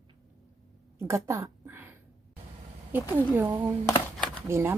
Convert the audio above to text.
Gata. Ito yung